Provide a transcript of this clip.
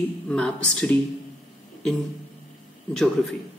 Map study in geography.